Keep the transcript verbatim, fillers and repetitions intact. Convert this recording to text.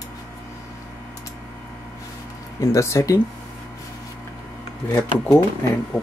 In the setting, you have to go and open.